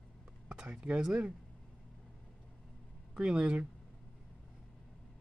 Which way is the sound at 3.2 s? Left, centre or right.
Centre.